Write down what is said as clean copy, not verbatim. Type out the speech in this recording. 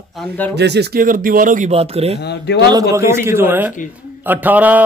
अंदर। जैसे इसकी अगर दीवारों की बात करें, हाँ, तो लगभग इसकी जो है 18।